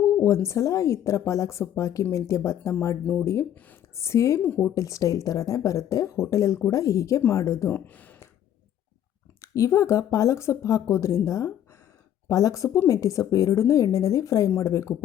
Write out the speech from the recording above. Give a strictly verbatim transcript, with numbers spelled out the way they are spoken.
ಒಂದು ಸಲ ಈ ಥರ ಪಾಲಕ್ ಸೊಪ್ಪು ಹಾಕಿ ಮೆಂತ್ಯ ಭಾತನ್ನ ಮಾಡಿ ನೋಡಿ, same hotel style ಥರನೇ ಬರುತ್ತೆ. ಹೋಟೆಲಲ್ಲಿ ಕೂಡ ಹೀಗೆ ಮಾಡೋದು. ಇವಾಗ ಪಾಲಕ್ ಸೊಪ್ಪು ಹಾಕೋದ್ರಿಂದ ಪಾಲಕ್ ಸೊಪ್ಪು ಮೆಂತ್ಯ ಸೊಪ್ಪು ಎರಡನ್ನೂ ಎಣ್ಣೆಯಲ್ಲಿ ಫ್ರೈ ಮಾಡಬೇಕು.